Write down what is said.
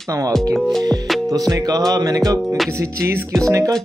हूँ आपकी। तो उसने कहा, मैंने कहा किसी चीज़ की, उसने कहा।